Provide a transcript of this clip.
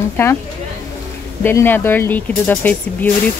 Delineador líquido da Face Beauty.